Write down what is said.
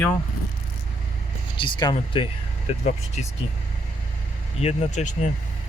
Wciskamy tutaj te dwa przyciski jednocześnie.